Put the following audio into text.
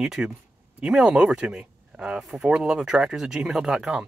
YouTube, email them over to me. fortheloveoftractors@gmail.com.